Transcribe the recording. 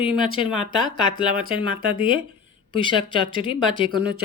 রুই মাছের মাথা, কাতলা মাছের মাথা দিয়ে পুঁইশাক চচ্চড়ি বা যে কোনো।